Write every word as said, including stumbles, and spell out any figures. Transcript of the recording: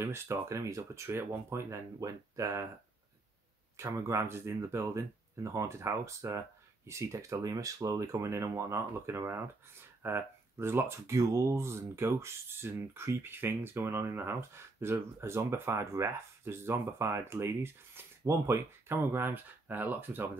Loomis stalking him. He's up a tree at one point. Then when uh, Cameron Grimes is in the building, in the haunted house, uh, you see Dexter Lumis slowly coming in and whatnot, looking around. Uh, there's lots of ghouls and ghosts and creepy things going on in the house. There's a, a zombified ref. There's zombified ladies. At one point, Cameron Grimes uh, locks himself into